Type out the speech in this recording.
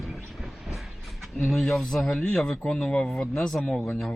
Ну, я взагалі виконував одне замовлення.